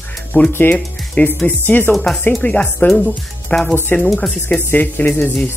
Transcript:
Porque eles precisam estar sempre gastando para você nunca se esquecer que eles existem.